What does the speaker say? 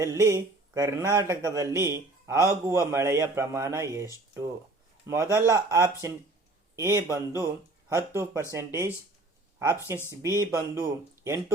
ಕರ್ನಾಟಕದಲ್ಲಿ ಆಗುವ ಮಳೆಯ ಪ್ರಮಾಣ ಎಷ್ಟು? ಮೊದಲ ಆಪ್ಷನ್ ಎ ಬಂದು 10%, ಆಪ್ಷನ್ಸ್ ಬಿ ಬಂದು 8.